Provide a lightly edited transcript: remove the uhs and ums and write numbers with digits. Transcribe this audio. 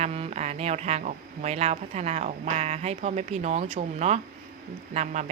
ำแนวทางออกหวยลาวพัฒนาออกมาให้พ่อแม่พี่น้องชมเนาะ นำมา